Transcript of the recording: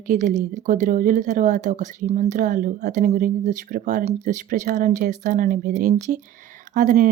తెలియదు. కొద్ది రోజుల తరువాత ఒక శ్రీమంతురాలు అతని గురించి దుష్ప్రచారం చేస్తానని బెదిరించి అతనిని.